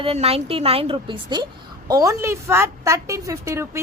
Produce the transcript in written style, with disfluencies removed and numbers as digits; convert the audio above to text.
99 రూపీస్ది only for 1350 rupees.